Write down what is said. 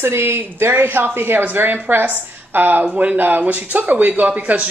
Very healthy hair. I was very impressed when she took her wig off, because